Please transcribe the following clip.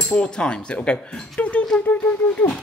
Four times. It'll go.